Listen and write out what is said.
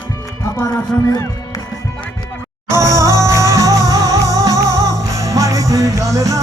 আপার আসামের। মাইক জলে না।